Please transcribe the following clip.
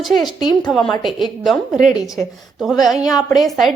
છે સ્ટીમ થવા માટે એકદમ રેડી છે. તો હવે અહીંયા આપણે સાઈડ.